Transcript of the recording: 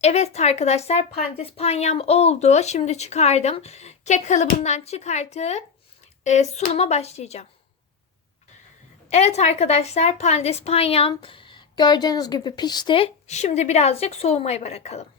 Evet arkadaşlar, pandispanyam oldu. Şimdi çıkardım. Kek kalıbından çıkartıp sunuma başlayacağım. Evet arkadaşlar, pandispanyam gördüğünüz gibi pişti. Şimdi birazcık soğumaya bırakalım.